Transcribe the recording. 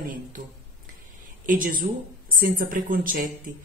E Gesù, senza preconcetti,